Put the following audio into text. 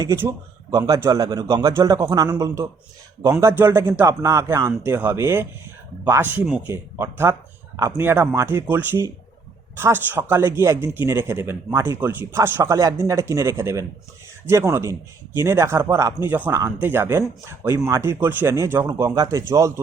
কিছু গঙ্গার জল লাগবে না। গঙ্গার জলটা কখন আনুন বলুন তো? গঙ্গার জলটা কিন্তু আপনাকে আনতে হবে বাসি মুখে, অর্থাৎ আপনি একটা মাটির কলসি ফার্স্ট সকালে গিয়ে একদিন কিনে রেখে দেবেন। মাটির কলসি ফার্স্ট সকালে একদিন একটা কিনে রেখে দেবেন, যে কোনো দিন কিনে রাখার পর আপনি যখন আনতে যাবেন, ওই মাটির কলসি এনে যখন গঙ্গাতে জল।